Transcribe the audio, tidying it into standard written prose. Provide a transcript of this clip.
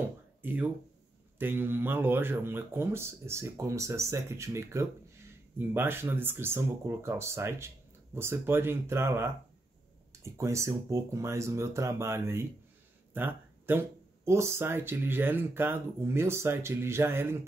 Eu tenho uma loja, um e-commerce, esse e-commerce é Secret Makeup. Embaixo na descrição vou colocar o site. Você pode entrar lá e conhecer um pouco mais do meu trabalho aí, tá? Então, o site ele já é linkado, o meu site ele já é linkado.